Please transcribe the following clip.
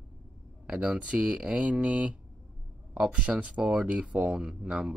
I don't see any options for the phone number.